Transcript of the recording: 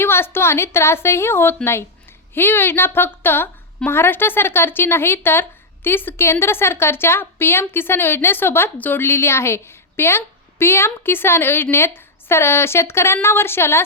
वाचतो आणि त्रासही होत नाही. ही योजना फक्त महाराष्ट्र सरकारची नाही, तर ती केंद्र सरकारच्या PM किसान योजनेसोबत जोडलेली आहे. PM किसान योजनेत शेतकऱ्यांना वर्षाला.